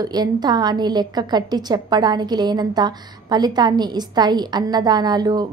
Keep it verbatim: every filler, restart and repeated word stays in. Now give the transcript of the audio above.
ఎంత అని లెక్క కట్టి చెప్పడానికి లేనంత ఫలితాన్ని ఇస్తాయి అన్నదానాలు.